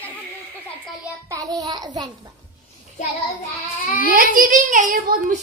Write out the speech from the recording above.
हमने उसको सेट कर लिया। पहले है ज़ैन की बारी। चलो ज़ैन। ये चीटिंग है, ये बहुत मुश्किल।